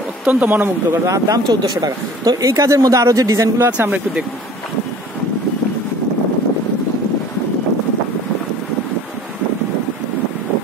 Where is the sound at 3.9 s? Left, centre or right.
Centre.